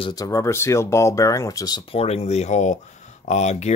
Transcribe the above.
It's a rubber sealed ball bearing, which is supporting the whole gear.